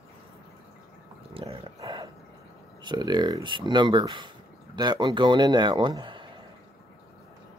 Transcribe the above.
There. So there's number, that one going in that one.